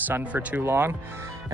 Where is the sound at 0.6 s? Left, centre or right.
Right.